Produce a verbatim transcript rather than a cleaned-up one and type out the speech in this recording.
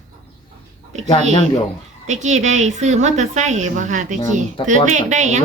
แต่ ย่านอย่างเดียว แต่กี้ได้ซื้อมอเตอร์ไซค์บ่ค่ะแต่กี้ถือเลขได้หยัง